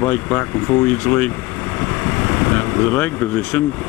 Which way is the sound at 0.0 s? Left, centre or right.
Left.